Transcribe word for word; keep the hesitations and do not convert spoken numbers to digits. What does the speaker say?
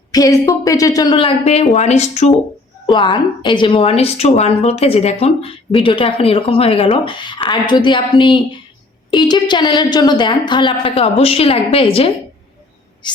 Facebook পেজের জন্য লাগবে one is to one. এই যে one is to one বলতে যে দেখুন, ভিডিওটা এখন এরকম হয়ে গেল। আর যদি আপনি ইউটিউব চ্যানেলের জন্য দেন, তাহলে আপনাকে অবশ্যই লাগবে এই যে।